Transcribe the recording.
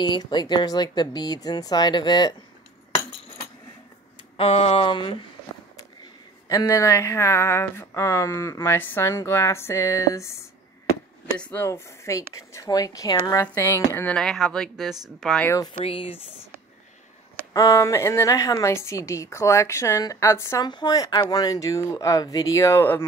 Like, there's, like, the beads inside of it. And then I have, my sunglasses, this little fake toy camera thing, and then I have, like, this BioFreeze. And then I have my CD collection. At some point, I want to do a video of